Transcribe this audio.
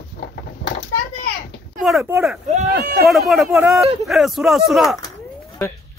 போடு போடு போடு போடு போடு. ஏ சுறா சுறா.